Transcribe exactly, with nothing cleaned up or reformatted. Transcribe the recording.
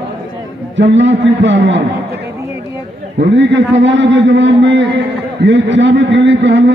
जल्लाद सिंह पहलवान। उन्हीं के सवालों के जवाब में ये जावेद गनी पहलवान।